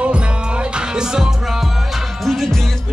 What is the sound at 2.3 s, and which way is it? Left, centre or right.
Music, centre.